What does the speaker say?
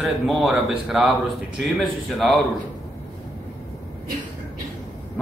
Sred mora bez hrabrosti, čime si se naoružao?